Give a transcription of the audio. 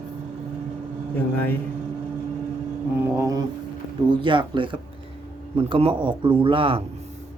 ยังไง มองดูยากเลยครับ มันก็มาออกรูล่าง